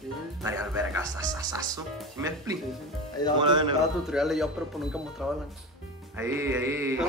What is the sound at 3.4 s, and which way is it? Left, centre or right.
Speech, centre.